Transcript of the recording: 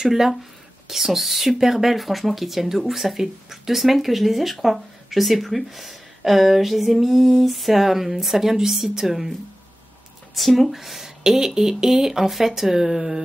Là, qui sont super belles, franchement, qui tiennent de ouf. Ça fait plus de 2 semaines que je les ai, je crois. Je sais plus. Je les ai mis, ça vient du site Temu. Et en fait,